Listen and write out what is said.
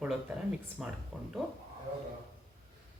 ಥರ ಮಿಕ್ಸ್ ಮಾಡಿಕೊಂಡು.